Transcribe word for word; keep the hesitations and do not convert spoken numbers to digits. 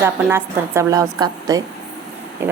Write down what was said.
आपण अस्तरचा ब्लाऊज कापतोय. हे.